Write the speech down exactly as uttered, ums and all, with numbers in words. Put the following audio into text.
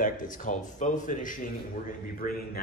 It's called faux finishing, and we're gonna be bringing that.